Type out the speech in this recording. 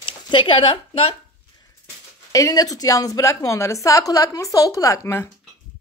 Tekrardan dön. Elinde tut yalnız, bırakma onları. Sağ kulak mı sol kulak mı?